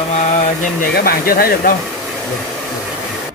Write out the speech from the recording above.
Mà nhìn vậy các bạn chưa thấy được đâu.